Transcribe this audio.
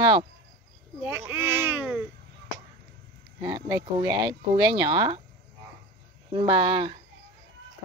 Không? Dạ ăn. Đây cô gái nhỏ. Ba.